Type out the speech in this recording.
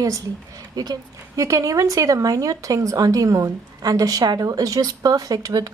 You can even see the minute things on the moon, and the shadow is just perfect with